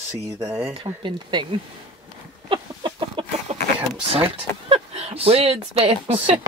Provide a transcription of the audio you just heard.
See there. Camping thing. Campsite. Words, babe.